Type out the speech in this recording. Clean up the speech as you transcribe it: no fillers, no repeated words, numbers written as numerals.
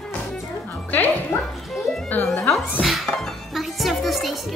Oké. En dan de hand. Mag ik hetzelfde als deze doen?